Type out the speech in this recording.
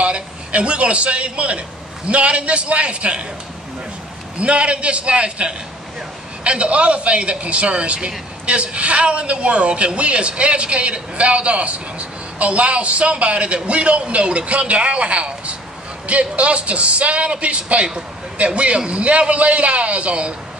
And we're going to save money. Not in this lifetime. Not in this lifetime. And the other thing that concerns me is how in the world can we as educated Valdostans allow somebody that we don't know to come to our house, get us to sign a piece of paper that we have never laid eyes on,